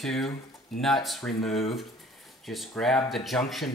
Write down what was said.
Two nuts removed. Just grab the junction.